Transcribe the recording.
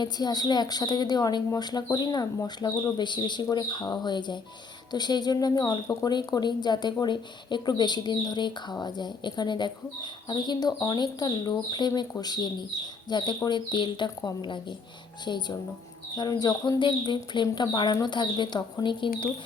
আসলে একসাথে যদি অনেক মশলা করি না, মশলাগুলো বেশি বেশি করে খাওয়া হয়ে যায়। তো সেই জন্য আমি অল্প করেই করি, যাতে করে একটু বেশি দিন ধরেই খাওয়া যায়। এখানে দেখো আমি কিন্তু অনেকটা লো ফ্লেমে কষিয়ে নিই, যাতে করে তেলটা কম লাগে সেই জন্য। কারণ যখন দেখবে ফ্লেমটা বাড়ানো থাকবে তখনই কিন্তু।